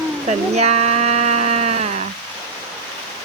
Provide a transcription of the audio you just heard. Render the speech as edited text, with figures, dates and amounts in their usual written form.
สัญญา